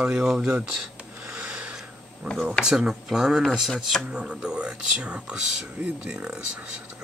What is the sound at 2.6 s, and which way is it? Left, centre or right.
Speech, centre.